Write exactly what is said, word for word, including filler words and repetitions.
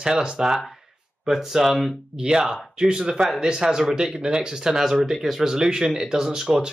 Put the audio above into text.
Tell us that. But um, yeah, due to the fact that this has a ridiculous, the Nexus ten has a ridiculous resolution, it doesn't score too